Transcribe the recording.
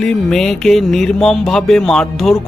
মেয়েকে নির্মমভাবে মারধর।